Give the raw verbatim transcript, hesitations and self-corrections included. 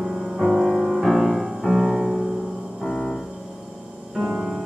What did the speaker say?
(no speech)